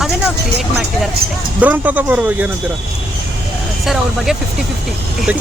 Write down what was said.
ಅದನ್ನ ಅವ್ರು ಕ್ರಿಯೇಟ್ ಮಾಡ್ತಿದ್ದಾರೆ ಅಷ್ಟೇ. ಡ್ರೋನ್ ಪ್ರತಾಪ್ ಅವ್ರ ಬಗ್ಗೆ ಏನಂತೀರಾ? ಸರ್, ಅವ್ರ ಬಗ್ಗೆ 50-50.